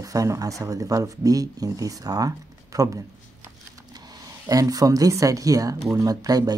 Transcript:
Final answer for the value of b in this our problem. And from this side here, we'll multiply by